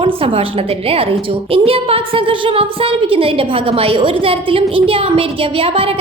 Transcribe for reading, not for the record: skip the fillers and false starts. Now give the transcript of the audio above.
സംഭാഷണത്തിനിടെ അറിയിച്ചു. ഇന്ത്യ പാക് സംഘർഷം അവസാനിപ്പിക്കുന്നതിന്റെ ഭാഗമായി ഒരു തരത്തിലും ഇന്ത്യ അമേരിക്ക വ്യാപാര